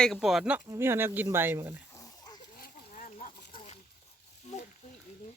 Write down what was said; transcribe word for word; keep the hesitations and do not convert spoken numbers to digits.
กระปอดเนาะมีแนวกินใบเหมือนกัน งามเนาะมันก็